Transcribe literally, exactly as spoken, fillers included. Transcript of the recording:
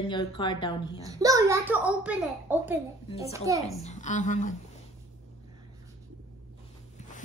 Your card down here. No, you have to open it. Open it. Like It's open. This. Ah, hang on.